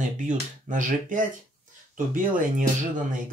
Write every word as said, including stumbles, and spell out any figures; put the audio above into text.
Бьют на жэ пять, то белые неожиданно играют.